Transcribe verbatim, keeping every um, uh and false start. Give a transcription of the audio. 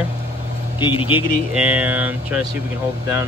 Giggity giggity, and try to see if we can hold it down.